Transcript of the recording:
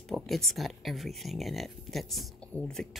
Book. It's got everything in it that's old Victorian.